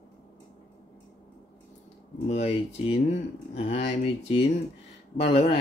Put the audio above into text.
19, 29. Bác lấy này.